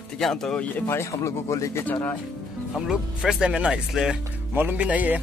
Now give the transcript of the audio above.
ठीक है, तो ये भाई हम लोगों को लेके जा रहा है। हम लोग फर्स्ट टाइम है ना, इसलिए मालूम भी नहीं है।